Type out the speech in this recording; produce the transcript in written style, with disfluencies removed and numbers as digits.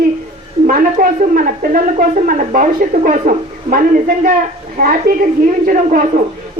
మన కోసం, మన పిల్లల కోసం, మన భవిష్యత్తు కోసం, మనం నిజంగా హ్యాపీగా జీవించడం కోసం.